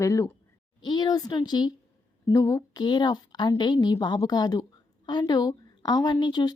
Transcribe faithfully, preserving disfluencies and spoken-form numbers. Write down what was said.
వెళ్ళు. ఈ రోజు నుంచి నువ్వు కేర్ ఆఫ్ అంటే నీ బాబు కాదు అంటూ అవన్నీ చూస్తూ.